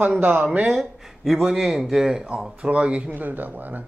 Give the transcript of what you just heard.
한 다음에 이분이 이제 들어가기 힘들다고 하는.